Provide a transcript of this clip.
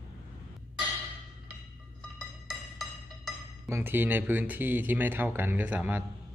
บางทีในพื้นที่ที่ไม่เท่ากันก็สามารถ